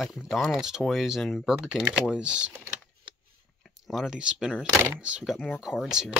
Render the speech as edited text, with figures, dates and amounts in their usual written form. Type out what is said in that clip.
Like McDonald's toys and Burger King toys. A lot of these spinner things. We got more cards here.